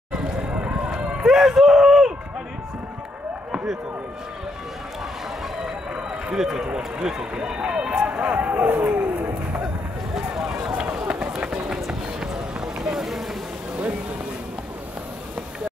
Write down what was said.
Tizu!